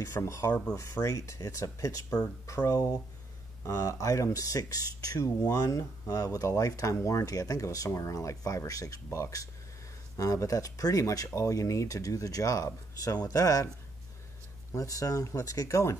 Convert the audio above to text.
From Harbor Freight. It's a Pittsburgh Pro, item 621 with a lifetime warranty. I think it was somewhere around like $5 or $6. But that's pretty much all you need to do the job. So with that, let's get going.